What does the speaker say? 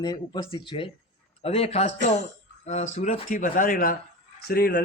ઉપસ્થિત છે. હવે ખાસ તો સુરતથી પધારેલા શ્રી.